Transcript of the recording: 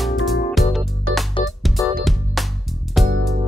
(no speech)